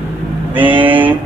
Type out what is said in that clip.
Di.